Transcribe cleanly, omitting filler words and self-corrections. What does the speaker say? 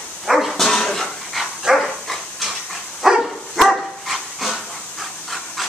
(no speech)